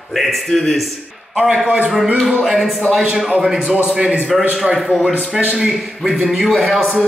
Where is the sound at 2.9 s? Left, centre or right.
Centre.